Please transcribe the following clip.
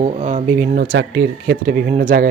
বিভিন্ন চাকরির ক্ষেত্রে বিভিন্ন জায়গায়।